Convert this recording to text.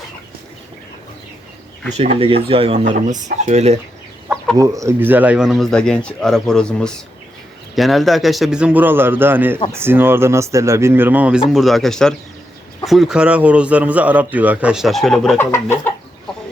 Bu şekilde geziyor hayvanlarımız. Şöyle bu güzel hayvanımız da genç Arap horozumuz. Genelde arkadaşlar bizim buralarda, hani sizin orada nasıl derler bilmiyorum ama bizim burada arkadaşlar full kara horozlarımıza Arap diyorlar arkadaşlar. Şöyle bırakalım bir.